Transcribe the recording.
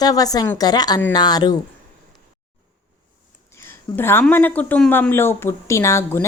శంకర అన్నారు. బ్రాహ్మణ కుటుంబంలో పుట్టిన.